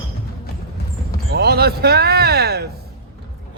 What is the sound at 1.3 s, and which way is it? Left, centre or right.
Speech, right.